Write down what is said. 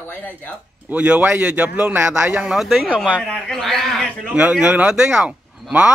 Vừa quay vừa chụp luôn nè, tại dân nổi tiếng không mà. Người nổi tiếng không?